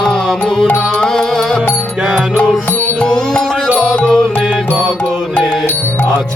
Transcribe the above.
কামনা, কেন সুদূর গগনে গগনে।